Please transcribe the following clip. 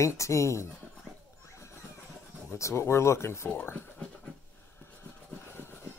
19. That's what we're looking for.